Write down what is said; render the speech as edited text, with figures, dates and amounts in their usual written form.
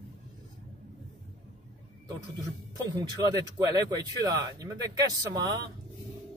到处都是碰碰车在拐来拐去的，你们在干什么？